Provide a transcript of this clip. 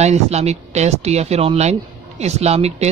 Islamic test या फिर online Islamic test.